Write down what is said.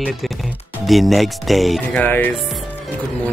लेते हैं। The next day. Hey guys, good morning.